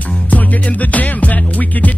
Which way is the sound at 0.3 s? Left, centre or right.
Left.